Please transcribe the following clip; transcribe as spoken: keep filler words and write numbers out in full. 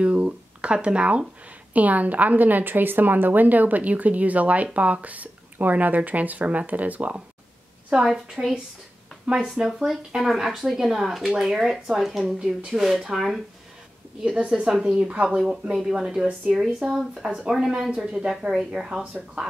Cut them out, and I'm gonna trace them on the window, but you could use a light box or another transfer method as well. So I've traced my snowflake, and I'm actually gonna layer it so I can do two at a time. You, this is something you probably maybe wanna do a series of as ornaments or to decorate your house or classroom.